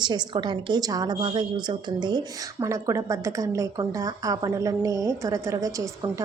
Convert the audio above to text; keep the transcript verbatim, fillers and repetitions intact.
చేసుకోవడానికి చాలా బాగా యూజ్ అవుతుంది. మనకు కూడా బద్ధకం లేకుండా ఆ పనులన్నీ త్వర త్వరగా చేసుకుంటూ.